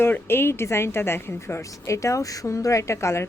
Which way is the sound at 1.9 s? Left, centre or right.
Left.